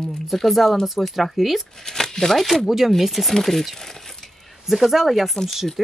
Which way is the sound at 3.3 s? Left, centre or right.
Centre.